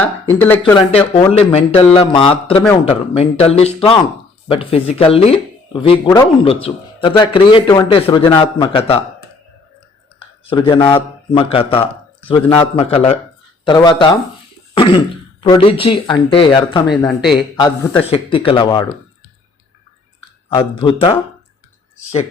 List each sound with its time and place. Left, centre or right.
0.0 s speech: centre
10.2 s speech: centre
17.1 s a man's voice: centre
17.6 s speech: centre
20.5 s speech: centre